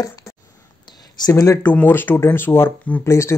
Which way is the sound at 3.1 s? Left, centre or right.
Left.